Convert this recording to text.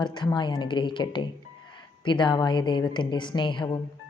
സമൃദ്ധമായി അനുഗ്രഹിക്കട്ടെ. പിതാവായ ദൈവത്തിന്റെ സ്നേഹവും.